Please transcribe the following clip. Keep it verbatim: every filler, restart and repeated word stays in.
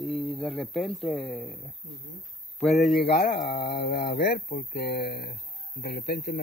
Y de repente puede llegar a, a ver, porque de repente me